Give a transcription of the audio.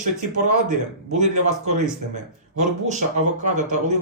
Що ці поради були для вас корисними. Горбуша, авокадо та оливкове.